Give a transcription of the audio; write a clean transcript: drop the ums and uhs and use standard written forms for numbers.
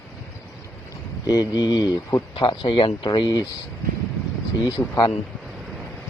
เจดีย์พุทธชยันตรี ศรีสุพรรณ